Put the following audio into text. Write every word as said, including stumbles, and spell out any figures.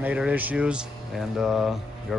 Issues, and uh, you're